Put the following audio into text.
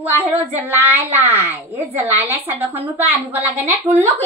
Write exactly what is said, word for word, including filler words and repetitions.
আহিৰ জেলাই লাই, এই জেলাই লাই চাদৰখনো তই আনিব লাগে নে? তোৰনো?